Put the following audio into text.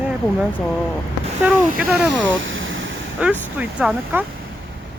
해보면서 새로운 깨달음을 얻을 수도 있지 않을까?